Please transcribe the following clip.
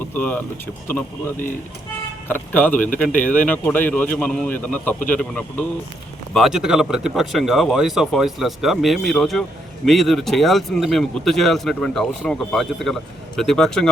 ప్రభుత్వాలు చెప్తున్నప్పుడు అది కరెక్ట్ కాదు. ఎందుకంటే ఏదైనా కూడా ఈరోజు మనము ఏదన్నా తప్పు జరిగినప్పుడు బాధ్యత గల ప్రతిపక్షంగా, వాయిస్ ఆఫ్ వాయిస్లెస్గా మేము ఈరోజు మీరు చేయాల్సింది మేము గుర్తు చేయాల్సినటువంటి అవసరం ఒక బాధ్యత గల ప్రతిపక్షంగా.